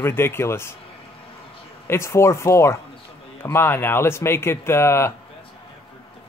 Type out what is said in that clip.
Ridiculous. It's 4-4. Come on now. Let's make it.